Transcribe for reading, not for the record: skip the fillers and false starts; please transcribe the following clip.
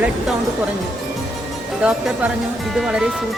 Blood count കുറഞ്ഞു. Doctor പറഞ്ഞു, ഇത് വളരെ.